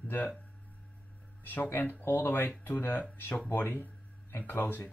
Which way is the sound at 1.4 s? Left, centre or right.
Left.